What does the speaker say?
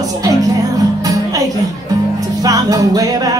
Aching, aching to find a way back.